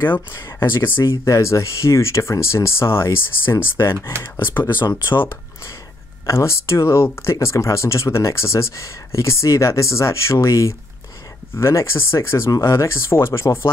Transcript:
Go. As you can see, there's a huge difference in size since then. Let's put this on top, and let's do a little thickness comparison just with the Nexuses. You can see that this is actually, the Nexus 6 is, the Nexus 4 is much more flat.